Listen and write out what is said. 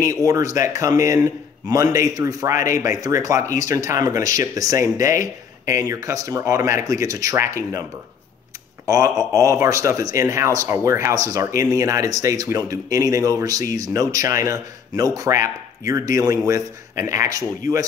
Any orders that come in Monday through Friday by 3 o'clock Eastern time are going to ship the same day, and your customer automatically gets a tracking number. All of our stuff is in-house. Our warehouses are in the United States. We don't do anything overseas, no China, no crap. You're dealing with an actual U.S.